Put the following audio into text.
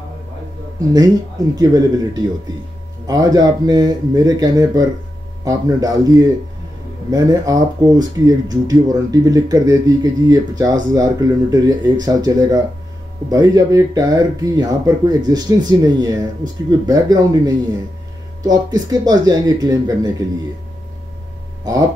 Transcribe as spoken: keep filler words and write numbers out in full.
नहीं उनकी अवेलेबिलिटी होती। आज आपने मेरे कहने पर आपने डाल दिए, मैंने आपको उसकी एक झूठी वारंटी भी लिख कर दे दी कि जी ये पचास हज़ार किलोमीटर या एक साल चलेगा। तो भाई जब एक टायर की यहाँ पर कोई एग्जिस्टेंस ही नहीं है, उसकी कोई बैकग्राउंड ही नहीं है, तो आप किसके पास जाएंगे क्लेम करने के लिए? आप।